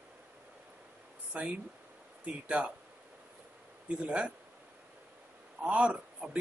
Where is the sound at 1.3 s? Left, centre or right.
Centre.